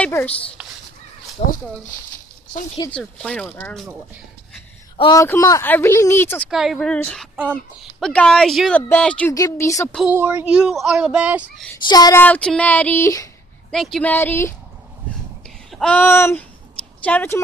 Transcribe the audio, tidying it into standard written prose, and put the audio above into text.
Subscribers. Those girls. Some kids are playing over there. I don't know what. Oh, come on. I really need subscribers. But guys, you're the best. You give me support. You are the best. Shout out to Maddie. Thank you, Maddie. Shout out to my